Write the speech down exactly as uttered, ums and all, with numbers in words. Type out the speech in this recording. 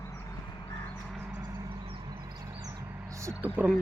சுற்றுப்புறம்.